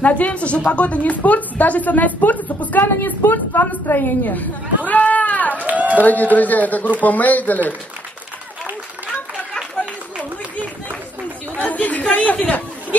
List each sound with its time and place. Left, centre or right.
0.0 s a woman's voice: left
5.7 s run: right
6.3 s a woman's voice: left
11.5 s chatter: left
12.2 s speech: left